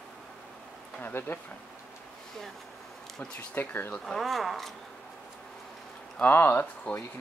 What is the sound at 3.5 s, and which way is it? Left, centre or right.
Speech, left.